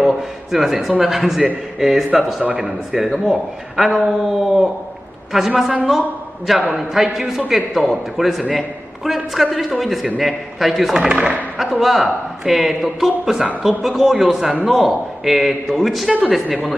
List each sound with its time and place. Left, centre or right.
0.0 s a man's voice: centre
11.1 s speech: right
11.8 s a man's voice: centre